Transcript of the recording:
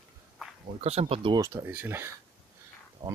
Oikaisenpa tuosta, ei sille. On.